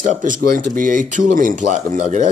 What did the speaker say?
Next up is going to be a Tulameen Platinum Nugget.